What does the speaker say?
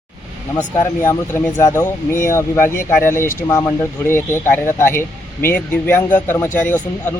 नमस्कार, मी अमृत रमेश जाधव. मी विभागीय कार्यालय ST महामंडळ धुळे येथे कार्यरत आहे. मी एक दिव्यांग कर्मचारी असून.